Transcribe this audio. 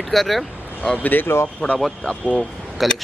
कर रहे हैं। अभी देख लो आप थोड़ा बहुत आपको कलेक्शन।